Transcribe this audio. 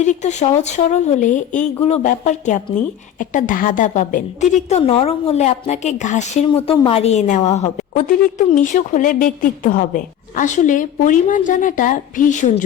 অতিরিক্ত সহজ সরল হলে এইগুলো ব্যাপারকে আপনি একটা ধাঁধা পাবেন। অতিরিক্ত নরম হলে আপনাকে ঘাসের মতো মারিয়ে নেওয়া হবে। অতিরিক্ত মিশুক হলে ব্যক্তিত্ব হবে। আসলে পরিমাণ জানাটা ভীষণ।